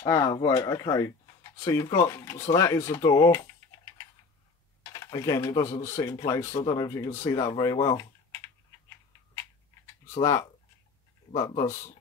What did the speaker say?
Ah, right, okay. So you've got, so that is the door. Again, it doesn't sit in place. I don't know if you can see that very well. So that does.